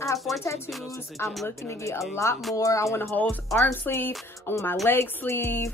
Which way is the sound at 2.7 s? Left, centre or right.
Left.